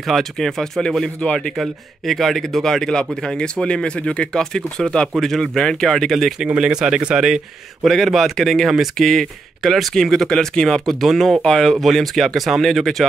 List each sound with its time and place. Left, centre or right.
0.0 s speech: centre
1.2 s speech: left
1.6 s speech: centre; by 4.4 s left
4.4 s speech: centre
5.2 s speech: centre
6.6 s speech: centre
7.8 s speech: centre
9.6 s speech: centre
11.4 s speech: centre
11.8 s speech: centre